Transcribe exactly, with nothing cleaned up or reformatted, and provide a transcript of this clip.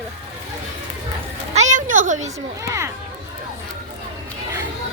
А я в нього візьму.